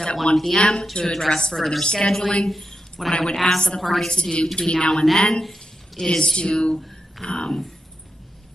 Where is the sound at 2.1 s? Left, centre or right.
Centre.